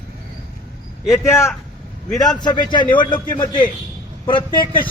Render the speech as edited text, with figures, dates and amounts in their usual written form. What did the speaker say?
येत्या विधानसभेच्या निवडणुकीमध्ये प्रत्येक.